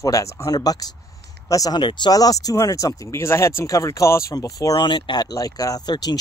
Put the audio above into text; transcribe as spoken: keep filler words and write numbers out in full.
What is a hundred bucks? Less a hundred. So I lost two hundred something because I had some covered calls from before on it at like uh, thirteen.